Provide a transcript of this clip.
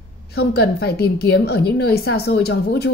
Không cần phải tìm kiếm ở những nơi xa xôi trong vũ trụ.